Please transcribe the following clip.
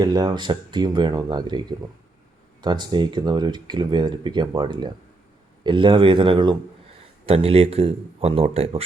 എല്ലാ ശക്തിയും വേണമെന്ന് ആഗ്രഹിക്കുന്നു. താൻ സ്നേഹിക്കുന്നവരെ ഒരിക്കലും വേദനിപ്പിക്കാൻ പാടില്ല. എല്ലാ വേദനകളും തന്നിലേക്ക് വന്നോട്ടെ.